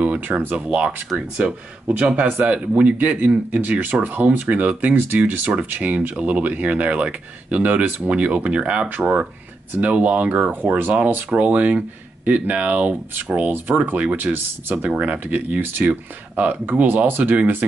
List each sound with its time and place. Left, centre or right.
0.0 s speech: right
2.2 s speech: right
2.5 s speech: right